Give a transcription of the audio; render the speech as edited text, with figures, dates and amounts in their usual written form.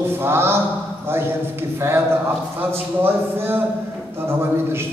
Far war ich ein gefeierter Abfahrtsläufer, dann habe ich mit der